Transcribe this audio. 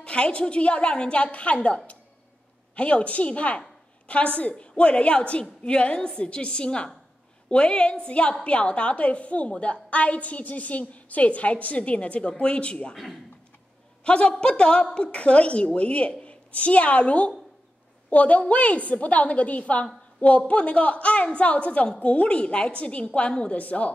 抬出去要让人家看的很有气派，他是为了要尽人子之心啊，为人子要表达对父母的哀戚之心，所以才制定了这个规矩啊。他说不得不可以为乐。假如我的位置不到那个地方，我不能够按照这种古礼来制定棺木的时候。